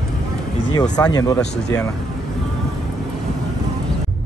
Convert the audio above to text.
已经有3年多的时间了。